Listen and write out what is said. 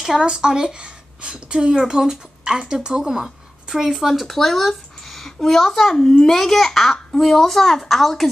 Counters on it to your opponent's active Pokemon. Pretty fun to play with. We also have Alakazam.